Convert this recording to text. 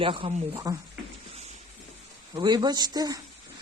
Бляха-муха. Вибачте.